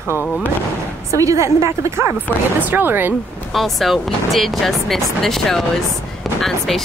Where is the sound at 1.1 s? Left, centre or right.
Right.